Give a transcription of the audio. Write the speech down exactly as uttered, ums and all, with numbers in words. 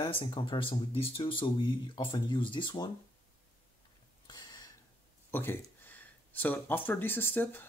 In comparison with these two, so we often use this one. Okay, so after this step,